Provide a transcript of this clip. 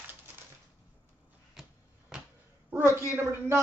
Rookie number to